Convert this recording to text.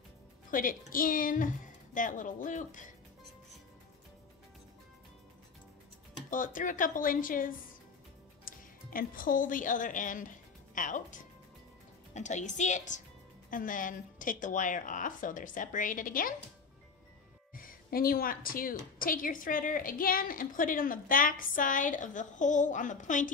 Put it in that little loop, pull it through a couple inches, and pull the other end out until you see it, and then take the wire off so they're separated again. Then you want to take your threader again and put it on the back side of the hole on the pointy